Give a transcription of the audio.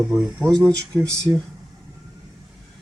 Позначки всі.